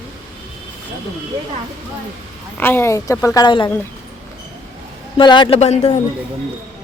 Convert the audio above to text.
आहे आहे, चप्पल काढावी लागणार. मला वाटलं बंद झालं.